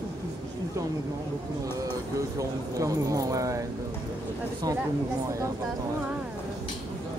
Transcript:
Tout le temps en mouvement, beaucoup. Que en mouvement. Que en mouvement, ouais. Je sens que le mouvement est important. D'avant, hein.